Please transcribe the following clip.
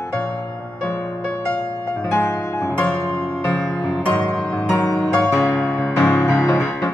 (no speech)